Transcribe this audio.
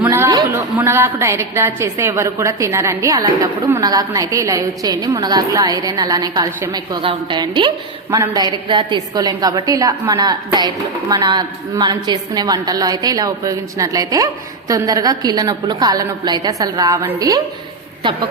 మునగాకు డైరెక్ట్గా చేస్తే ఎవరు కూడా తినరండి. అలాంటప్పుడు మునగాకును అయితే ఇలా యూజ్ చేయండి. మునగాకులో ఐరన్ అలానే కాల్షియం ఎక్కువగా ఉంటాయండి. మనం డైరెక్ట్గా తీసుకోలేం కాబట్టి ఇలా మన డైట్ మనం చేసుకునే వంటల్లో అయితే ఇలా ఉపయోగించినట్లయితే తొందరగా కీళ్ళ నొప్పులు, కాళ్ళ నొప్పులు అయితే అసలు రావండి. తప్పకుండా.